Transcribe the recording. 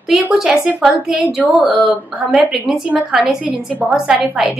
तो ये कुछ ऐसे फल थे जो हमें प्रेगनेंसी में खाने से जिनसे बहुत सारे फायदे।